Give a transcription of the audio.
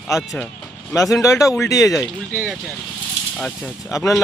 আচ্ছা, মেশিন ট্রলিটা উল্টিয়ে যায়। উল্টে গেছে আর কি। আচ্ছা আচ্ছা, আপনার।